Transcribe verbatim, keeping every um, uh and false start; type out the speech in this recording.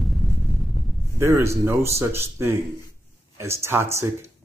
There is no such thing as toxic.